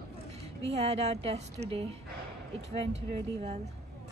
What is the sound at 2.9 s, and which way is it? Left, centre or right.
Speech, centre.